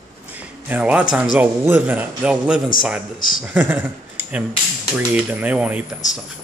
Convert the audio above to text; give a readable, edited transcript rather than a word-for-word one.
And a lot of times they'll live in it. They'll live inside this and breed, and they won't eat that stuff.